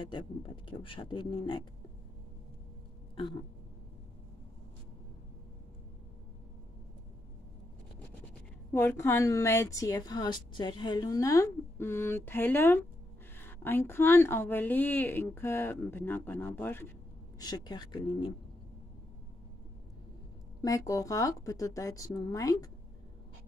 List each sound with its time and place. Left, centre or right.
0.7 s speech: left
8.7 s a woman's voice: centre
20.6 s a woman's voice: centre